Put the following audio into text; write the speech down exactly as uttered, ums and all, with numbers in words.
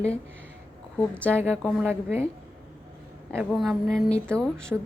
খুব জায়গা কম লাগবে এবং আপনার নিতেও।